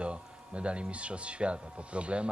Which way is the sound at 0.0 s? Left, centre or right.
Right.